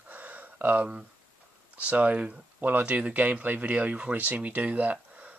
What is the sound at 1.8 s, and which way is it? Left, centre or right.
Speech, right.